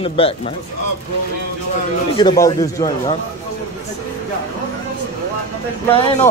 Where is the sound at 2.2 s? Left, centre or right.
Centre.